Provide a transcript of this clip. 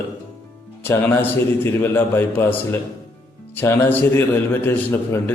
Changanassery Thiruvalla ബൈപ്പാസിൽ Changanassery railway സ്റ്റേഷന്റെ ഫ്രണ്ടിൽ.